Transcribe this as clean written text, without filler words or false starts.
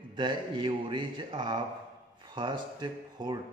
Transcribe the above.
The average of first four.